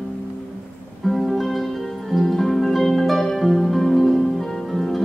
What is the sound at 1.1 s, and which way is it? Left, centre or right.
Music, centre.